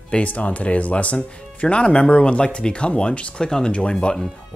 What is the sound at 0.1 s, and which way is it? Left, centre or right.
Speech, left.